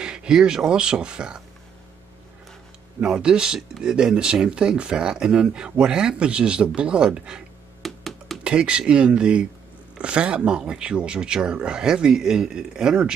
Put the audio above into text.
Here's also fat. Now this, then the same thing, fat. And then what happens is the blood takes in the fat molecules, which are heavy energy.